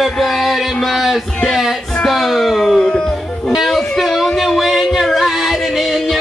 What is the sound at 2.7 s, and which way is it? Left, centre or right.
Music, centre.